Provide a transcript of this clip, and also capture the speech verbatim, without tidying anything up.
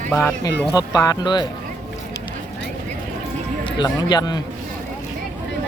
บาทมีหลวงพ่อปานด้วย หลังยัน